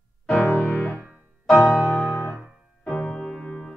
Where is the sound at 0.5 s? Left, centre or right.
Left.